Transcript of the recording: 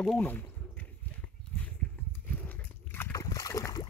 Ou não.